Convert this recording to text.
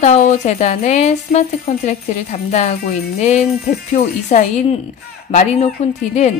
다오 재단의 smart contract를 담당하고 있는 대표 이사인 마리노 콘티는